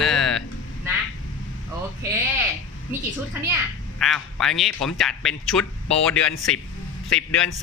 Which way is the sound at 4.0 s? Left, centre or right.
Centre.